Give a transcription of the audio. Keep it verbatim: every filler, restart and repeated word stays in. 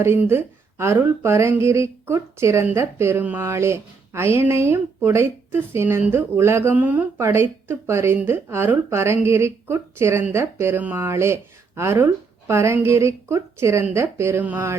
அறிந்து அருள் பரங்கிரிக்குட் சிறந்த பெருமாளே. அயனையும் புடைத்துச் சினந்து உலகமும் படைத்துப் பரிந்து அருள் பரங்கிரிக்குட் சிறந்த பெருமாளே. அருள் பரங்கிரிக்குட் சிறந்த பெருமாளே.